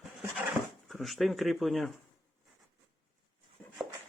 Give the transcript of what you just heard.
Кронштейн кріплення.